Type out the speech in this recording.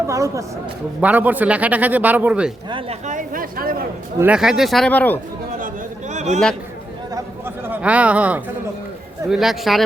12 পড়ছে। লেখা টেখা দিয়ে 12 পড়বে। লেখাই দিয়ে 12.5। 2 লাখ, হ্যাঁ, 2 লাখ সাড়ে।